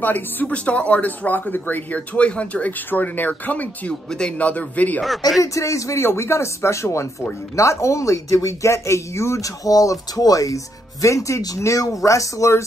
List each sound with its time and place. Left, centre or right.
0.0 s a man's voice: left
5.4 s speech: left